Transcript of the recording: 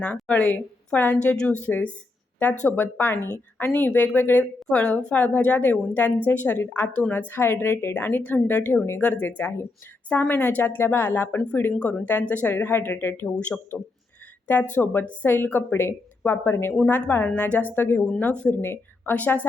फळे, फळांचे ज्युसेस, त्याचसोबत पाणी आणि वेगवेगळे फळं, फळभाज्या देऊन त्यांचे शरीर आतूनच हायड्रेटेड आणि थंड ठेवणे गरजेचे आहे. 6 महिन्याच्या आतल्या बाळाला आपण फिडिंग करून त्यांचं शरीर हायड्रेटेड ठेवू शकतो. त्याचसोबत सैल कपडे वापरणे, उन्हात बाळांना जास्त घेऊन न फिरणे अशा.